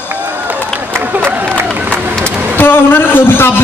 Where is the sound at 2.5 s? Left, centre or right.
Left.